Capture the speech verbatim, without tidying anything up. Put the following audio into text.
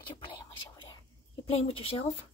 You playing with over there? You playing with yourself?